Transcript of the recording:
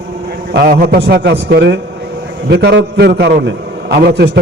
হতাশা কাজ করে বেকারত্বের কারণে। আমরা চেষ্টা।